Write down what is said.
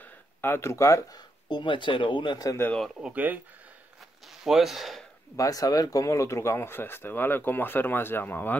A trucar un mechero, un encendedor, ¿ok? Pues vais a ver cómo lo trucamos este, ¿vale? Cómo hacer más llama, ¿vale?